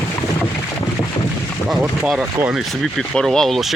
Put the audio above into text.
А от пара коней собі підпарував.